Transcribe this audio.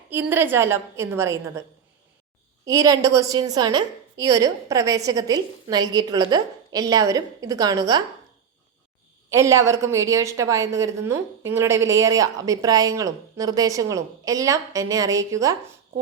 ഇന്ദ്രജാലം എന്ന് പറയുന്നത്. ഈ രണ്ട് ക്വസ്റ്റ്യൻസാണ് ഈ ഒരു പ്രവേശകത്തിൽ നൽകിയിട്ടുള്ളത്. എല്ലാവരും ഇത് കാണുക. എല്ലാവർക്കും വീഡിയോ ഇഷ്ടമായെന്ന് കരുതുന്നു. നിങ്ങളുടെ വിലയേറിയ അഭിപ്രായങ്ങളും നിർദ്ദേശങ്ങളും എല്ലാം എന്നെ അറിയിക്കുക.